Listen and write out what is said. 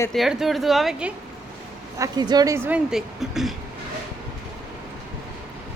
તે અડધું અડધું આવે કે આખી જોડી જ હોય ને તે.